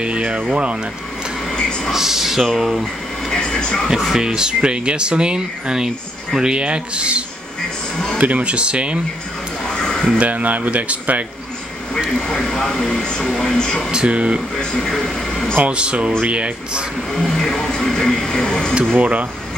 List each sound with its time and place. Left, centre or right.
0.0 s speech: right
1.5 s a sound: left
1.9 s speech: centre
2.8 s speech: centre
3.9 s speech: centre; by 9.0 s right
9.8 s a sound: centre
10.1 s speech: right
12.3 s speech: centre
13.9 s speech: right
14.6 s speech: centre
15.6 s speech: right
17.1 s speech: centre
18.9 s speech: right